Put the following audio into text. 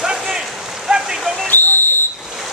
Lefty! Lefty, don't let it hurt you!